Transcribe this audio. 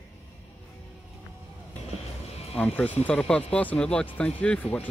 I'm Chris from Total Parts Plus, and I'd like to thank you for watching.